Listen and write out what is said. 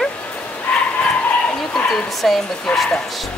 And you can do the same with your stash.